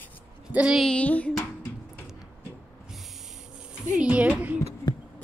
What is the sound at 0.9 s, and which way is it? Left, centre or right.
Music, centre.